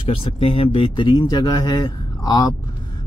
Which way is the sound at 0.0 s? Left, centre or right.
Left.